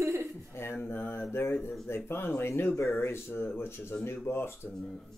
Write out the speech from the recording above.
And they finally, Newberry's, which is a New Boston